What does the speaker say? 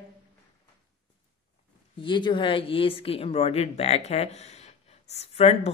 ये जो है ये इसकी एम्ब्रॉयडर्ड बैक है, फ्रंट।